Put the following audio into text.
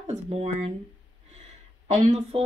I was born on the full